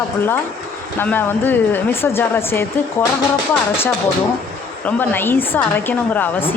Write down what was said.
ஃபுல்லாக நம்ம வந்து மிக்சர் ஜாரில் சேர்த்து கொரகொரப்பாக அரைச்சா போதும். ரொம்ப நைஸாக அரைக்கணுங்கிற அவசியம்.